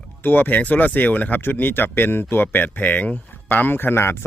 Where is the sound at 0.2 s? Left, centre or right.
Left.